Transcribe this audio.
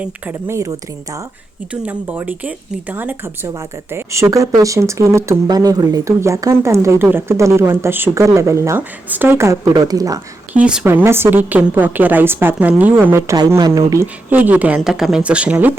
ಕಡಿಮೆ ಇರೋದ್ರಿಂದ ಇದು ನಮ್ಮ ಬಾಡಿಗೆ ನಿಧಾನಕ್ಕೆ ಅಬ್ಸರ್ವ್ ಆಗುತ್ತೆ. ಶುಗರ್ ಪೇಷಂಟ್ಸ್ಗೆ ಇನ್ನು ತುಂಬಾ ಒಳ್ಳೆಯದು. ಯಾಕಂತಂದರೆ ಇದು ರಕ್ತದಲ್ಲಿರುವಂಥ ಶುಗರ್ ಲೆವೆಲ್ನ ಸ್ಪೈಕ್ ಆಗಿಬಿಡೋದಿಲ್ಲ. ಈ ಸ್ವರ್ಣ ಸಿರಿ ಕೆಂಪು ಅಕ್ಕಿಯ ರೈಸ್ ಬಾತ್ನ ನೀವು ಒಮ್ಮೆ ಟ್ರೈ ಮಾಡಿ ನೋಡಿ, ಹೇಗಿದೆ ಅಂತ ಕಮೆಂಟ್ ಸೆಕ್ಷನಲ್ಲಿ.